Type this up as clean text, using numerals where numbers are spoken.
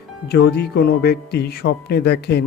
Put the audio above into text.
যদি কোনো ব্যক্তি স্বপ্নে দেখেন।